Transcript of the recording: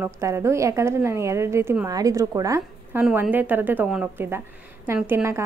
ಹೋಗ್ತಾ ಇರೋದು. ಯಾಕಂದರೆ ನಾನು ಎರಡು ರೀತಿ ಮಾಡಿದರೂ ಕೂಡ ಅವನು ಒಂದೇ ಥರದ್ದೇ ತೊಗೊಂಡು ಹೋಗ್ತಿದ್ದ. ನನಗೆ ತಿನ್ನೋಕೆ.